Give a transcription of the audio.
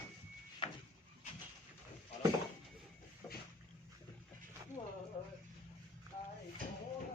พอแล้ว